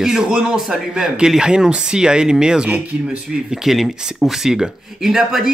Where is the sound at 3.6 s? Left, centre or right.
Centre.